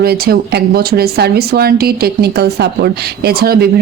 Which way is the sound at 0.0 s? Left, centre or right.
Right.